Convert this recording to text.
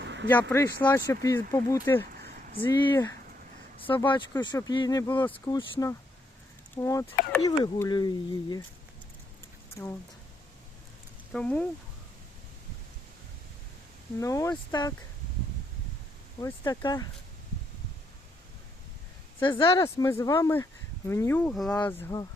Я прийшла, щоб їй побути з її собачкою, щоб їй не було скучно. От, і вигулюю її. От. Тому, ну, ось так. Ось така. Це зараз ми з вами в Нью Глазго.